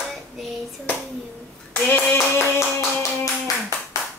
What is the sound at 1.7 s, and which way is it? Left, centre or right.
Clapping, left.